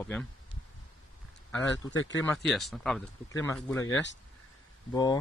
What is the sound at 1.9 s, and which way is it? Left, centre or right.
Speech, left.